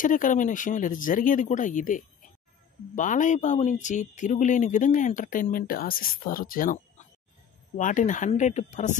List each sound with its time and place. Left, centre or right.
0.0 s speech: left